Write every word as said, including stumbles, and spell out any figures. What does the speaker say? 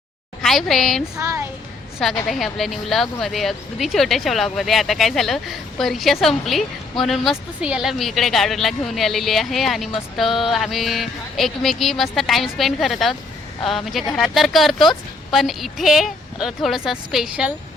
Hi friends. हाय. स्वागत आहे आपल्या न्यू व्लॉगमध्ये, अगदी छोट्याशा व्लॉगमध्ये. आता काय झालं, परीक्षा संपली म्हणून मस्त सियाला मी इकडे गार्डनला घेऊन आलेली आहे आणि मस्त आम्ही एकमेकी मस्त टाईम स्पेंड करत आहोत. अं, म्हणजे घरात तर करतोच, पण इथे अं, थोडंसं स्पेशल.